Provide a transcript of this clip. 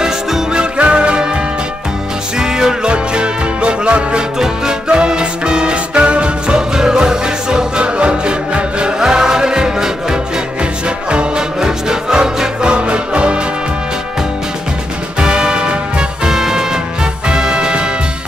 Toe wil gaan. Zie je Lotje nog lachend op de dansvloer staan. Zotte Lotje, zotte Lotje, met de haren in een dotje, is het allerleukste vrouwtje van het land.